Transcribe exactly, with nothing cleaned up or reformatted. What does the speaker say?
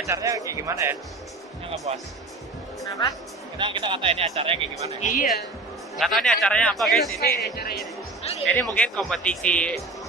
Acaranya kayak gimana ya? Ya nggak, Bos? Kenapa? Kita kita nggak tahu ini acaranya kayak gimana ya. Iya. Nggak tahu ini acaranya apa, guys. Ini Acaranya. Ini mungkin kompetisi.